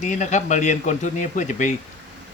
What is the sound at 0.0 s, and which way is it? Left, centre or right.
Speech, left.